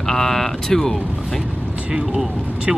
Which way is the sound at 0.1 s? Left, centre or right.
Centre.